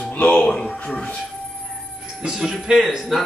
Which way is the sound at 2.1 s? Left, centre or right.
Centre.